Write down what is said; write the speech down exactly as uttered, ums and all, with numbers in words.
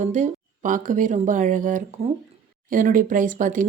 வந்து பார்க்கவே ரொம்ப அழகாக இருக்கும். இதனுடைய ப்ரைஸ் பார்த்திங்கன்னா.